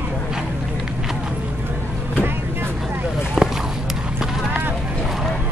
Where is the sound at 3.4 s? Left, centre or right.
Centre.